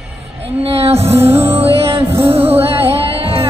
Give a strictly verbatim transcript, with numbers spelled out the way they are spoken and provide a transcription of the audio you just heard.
And now through and through I